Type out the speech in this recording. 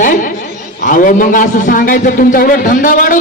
अहो, मग असं सांगायचं, तुमचा उलट धंदा वाढव.